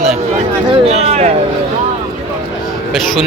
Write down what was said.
বেশ।